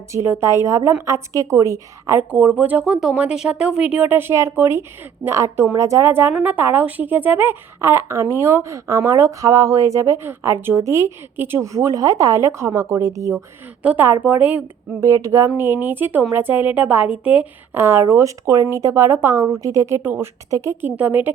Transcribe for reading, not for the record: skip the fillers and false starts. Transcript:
ছিল, তাই ভাবলাম আজকে করি। আর করব যখন তোমাদের সাথেও ভিডিওটা শেয়ার করি, আর তোমরা যারা জানো না তারাও শিখে যাবে, আর আমারও খাওয়া হয়ে যাবে। আর যদি কিছু ভুল হয় তাহলে ক্ষমা করে দিও। তো তারপরেই ব্রেড গাম নিয়ে নিয়েছি। তোমরা চাইলে এটা বাড়িতে রোস্ট করে নিতে পারো পাউরুটি থেকে, টোস্ট থেকে, কিন্তু আমি এটা